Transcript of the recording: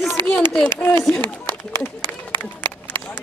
Аплодисменты просим.